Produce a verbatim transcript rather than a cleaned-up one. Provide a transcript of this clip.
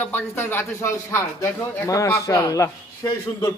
পাকিস্তান রাতিশাল ষাঁড়, দেখো একটা পাকড়া, মাশাআল্লাহ। সেই সুন্দর।